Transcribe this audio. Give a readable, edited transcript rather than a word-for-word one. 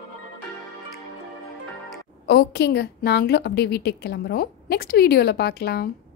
ஓகேங்க, நாங்களும் அப்படியே வீட்டுக்கு கிளம்புறோம். நெக்ஸ்ட் வீடியோவில் பார்க்கலாம்.